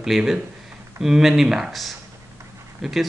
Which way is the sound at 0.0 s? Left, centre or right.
Centre.